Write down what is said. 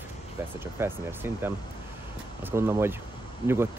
És persze csak felszínes szinten. Azt gondolom, hogy nyugodtan.